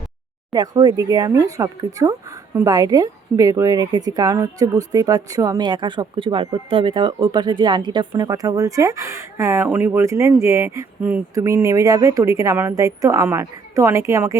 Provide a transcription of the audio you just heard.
দেখো এদিকে আমি সব কিছু বাইরে বের করে রেখেছি, কারণ হচ্ছে বুঝতেই পারছো আমি একা সব কিছু বার করতে হবে। তারপর ওই পাশে যে আন্টিটা ফোনে কথা বলছে, উনি বলেছিলেন যে তুমি নেমে যাবে, তরিকে নামানোর দায়িত্ব আমার। তো অনেকেই আমাকে।